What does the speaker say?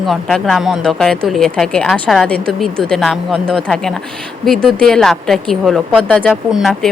ঘন্টা গ্রাম অন্ধকারে তলিয়ে থাকে, আর সারাদিন তো বিদ্যুতের নামগন্ধও থাকে না। বিদ্যুৎ দিয়ে লাভটা কি হলো? পদ্মজা পূর্ণা।